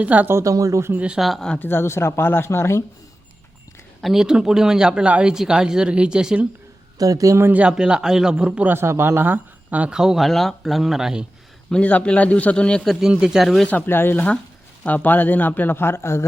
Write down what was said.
हा चौथा मोल्ट उष्णतेचा तिचा दुसरा पाला असणार आहे. आणि इथून पुढे म्हणजे आपल्याला अळीची काळजी जर घ्यायची असेल तर ते म्हणजे आपल्याला अळीला भरपूर असा पाला हा खाऊ घालावा लागणार आहे. म्हणजेच आपल्याला दिवसातून एक 3 ते 4 वेळेस आपल्या अळीला हा पाला देणं आपल्याला फार.